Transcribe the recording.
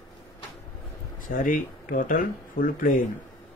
Sari total full plain.